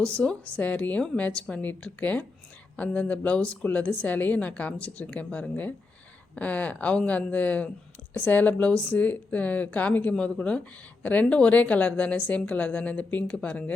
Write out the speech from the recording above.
ப்ளவுஸும் சேரீயும் மேட்ச் பண்ணிகிட்ருக்கேன். அந்தந்த ப்ளவுஸ்க்குள்ளது சேலையை நான் காமிச்சிட்ருக்கேன் பாருங்கள். அவங்க அந்த சேலை ப்ளவுஸு காமிக்கும் போது கூட ரெண்டும் ஒரே கலர் தானே, சேம் கலர் தானே. இந்த பிங்க்கு பாருங்கள்.